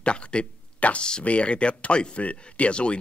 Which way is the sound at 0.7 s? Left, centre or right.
Left.